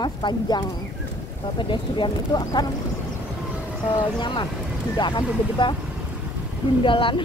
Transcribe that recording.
Sepanjang pedestrian itu akan nyaman, tidak akan tiba-tiba bundalan.